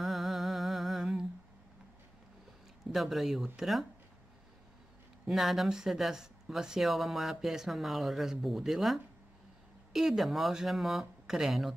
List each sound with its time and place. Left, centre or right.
0.0 s music: centre
2.8 s speech: centre
5.3 s speech: centre